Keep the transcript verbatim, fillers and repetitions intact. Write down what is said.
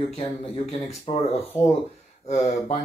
You can you can explore a whole uh, bunch.